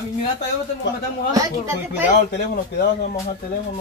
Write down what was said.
Mira, hasta yo me está mojando. Cuidado el teléfono, cuidado, se va a mojar el teléfono.